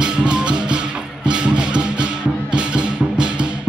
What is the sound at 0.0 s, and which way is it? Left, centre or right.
Music, right.